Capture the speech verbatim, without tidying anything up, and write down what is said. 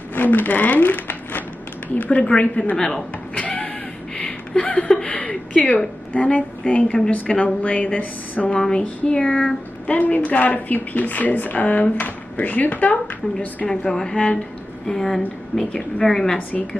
And then you put a grape in the middle. Cute. Then I think I'm just gonna lay this salami here. Then we've got a few pieces of prosciutto. I'm just gonna go ahead and make it very messy because